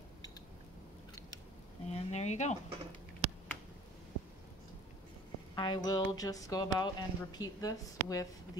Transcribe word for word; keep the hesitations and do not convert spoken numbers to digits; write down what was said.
And there you go. I will just go about and repeat this with the